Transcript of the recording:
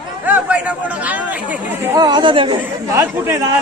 आता.